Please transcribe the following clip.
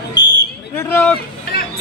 Raider out.